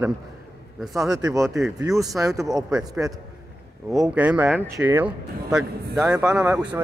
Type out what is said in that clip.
Jdem sázet ty vole, ty views na YouTube opět zpět. OK man, chill. Tak dámy a pánové, už jsme.